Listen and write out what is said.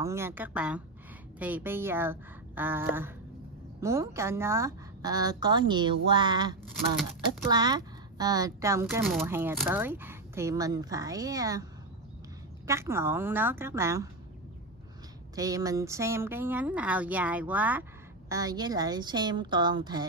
Nha các bạn. Thì bây giờ muốn cho nó có nhiều hoa mà ít lá trong cái mùa hè tới thì mình phải cắt ngọn nó các bạn. Thì mình xem cái nhánh nào dài quá, với lại xem toàn thể.